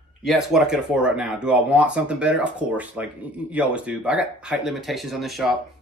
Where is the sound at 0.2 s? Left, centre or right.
Centre.